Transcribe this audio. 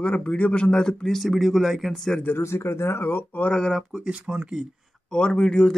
अगर वीडियो पसंद आए तो प्लीज़ से वीडियो को like and share जरूर से कर देना। और अगर आपको इस फ़ोन की और वीडियो।